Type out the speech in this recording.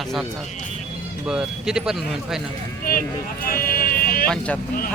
7 7. बर, कितीपर्यंत होईल फायनल? 75.